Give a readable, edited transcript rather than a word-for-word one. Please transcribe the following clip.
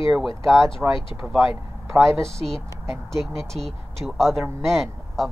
With God's right to provide privacy and dignity to other men of